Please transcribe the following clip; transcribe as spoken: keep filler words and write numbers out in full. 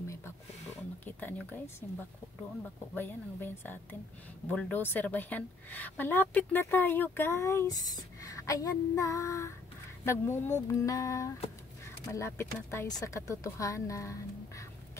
May bako doon. Makita nyo guys, yung bako doon. Bako ba yan? Ano ba yan sa atin? Bulldozer ba yan? Malapit na tayo guys. Ayan na. Nagmumove na. Malapit na tayo sa katotohanan.